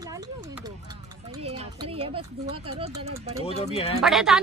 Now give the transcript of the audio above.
ये आखिरी है, बस दुआ करो बड़े वो जो भी है। बड़े दाने।